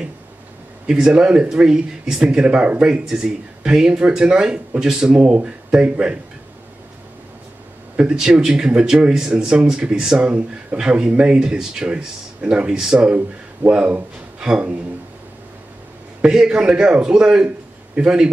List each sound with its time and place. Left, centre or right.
0.8 s speech: centre
2.9 s speech: centre
8.0 s speech: centre
16.3 s speech: centre